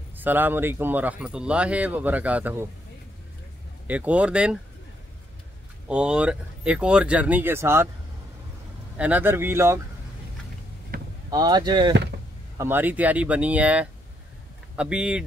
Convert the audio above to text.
अस्सलाम वालेकुम वरहमतुल्लाहि वबरकातुहू। एक और दिन और एक और जर्नी के साथ अनदर वीलॉग। आज हमारी तैयारी बनी है। अभी।